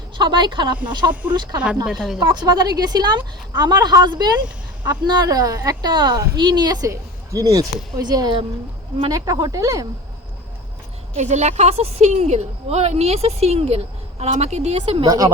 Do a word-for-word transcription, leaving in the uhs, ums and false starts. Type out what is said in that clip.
সবাই খারাপ না, সব পুরুষ খারাপ না। কক্সবাজারে গেছিলাম, আমার হাজবেন্ড আপনার একটা ই নিয়েছে। কি নিয়েছে? ওই যে মানে একটা হোটেলে এই যে লেখা আছে সিঙ্গেল, ও নিয়েছে সিঙ্গেল আর আমাকে দিয়েছে।